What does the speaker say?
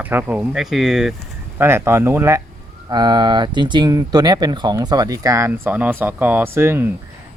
ครับผม ก็คือตั้งแต่ตอนนู้นและ จริงๆ ตัวเนี้ยเป็นของสวัสดิการสนสกซึ่ง